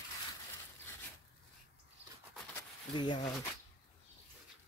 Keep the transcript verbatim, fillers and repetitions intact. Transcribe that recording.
The um.